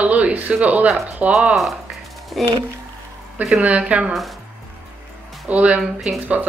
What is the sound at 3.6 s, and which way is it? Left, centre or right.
Speech, right.